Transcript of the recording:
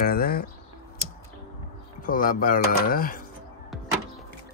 Out of there. Pull that barrel out of there.